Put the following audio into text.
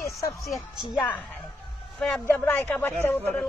सबसे अच्छी या है। पर अब जब राय का बच्चा उतरन।